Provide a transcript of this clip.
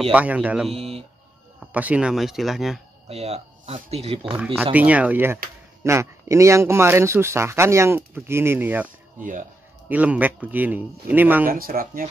Pelepah yang dalam. Apa sih nama istilahnya? Kayak ati di pohon pisang. Atinya, oh iya. Nah, ini yang kemarin susah kan yang begini nih ya. Iya. Ini lembek begini. Ini memang dan seratnya.